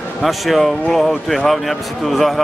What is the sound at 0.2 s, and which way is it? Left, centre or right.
Speech, centre.